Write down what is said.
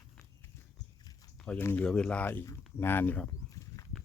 ก็ยังเหลือเวลาอีกนานอยู่ครับ